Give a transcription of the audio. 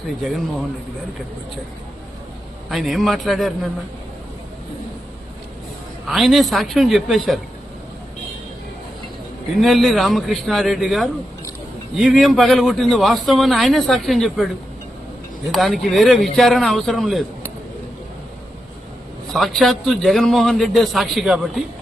శ్రీ జగన్మోహన్ రెడ్డి గారు ఇక్కడికి వచ్చారు. ఆయన ఏం మాట్లాడారు నిన్న? ఆయనే సాక్ష్యం చెప్పేశారు. పిన్నెల్లి రామకృష్ణారెడ్డి గారు ఈవీఎం పగలగొట్టింది వాస్తవం అని ఆయనే సాక్ష్యం చెప్పాడు. దానికి వేరే విచారణ అవసరం లేదు. సాక్షాత్తు జగన్మోహన్ రెడ్డే సాక్షి కాబట్టి.